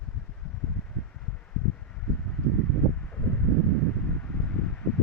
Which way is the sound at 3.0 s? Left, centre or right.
Left.